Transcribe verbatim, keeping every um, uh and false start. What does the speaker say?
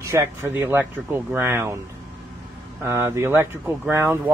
Check for the electrical ground. Uh, the electrical ground